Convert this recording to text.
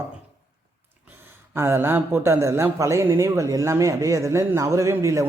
அதெல்லாம் போட்டு அதெல்லாம் பழைய நினைவுகள் எல்லாமே அப்படியே அதில் நவரவே முடியல.